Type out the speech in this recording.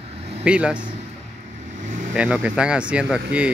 Pilas en lo que están haciendo aquí.